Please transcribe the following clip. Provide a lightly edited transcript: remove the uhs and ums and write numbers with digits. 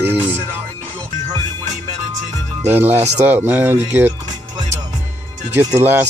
Then last up, man, you get the last.